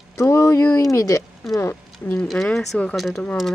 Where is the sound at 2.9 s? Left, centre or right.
Centre.